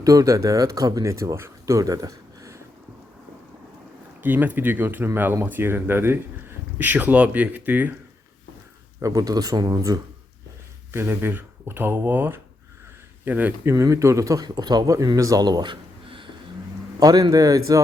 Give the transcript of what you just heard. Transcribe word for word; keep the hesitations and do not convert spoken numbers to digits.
dörd ədəd kabineti var. dörd ədəd. Qiymət video görüntünün məlumat yerindədir. İşıqlı obyektdir. Və burada da sonuncu belə bir otağı var. Yəni ümumi dörd otaq otağı var, ümumi zalı var. Arendaya.